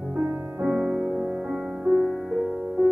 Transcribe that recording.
(no speech)